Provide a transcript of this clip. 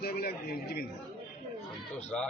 Santosh Rai.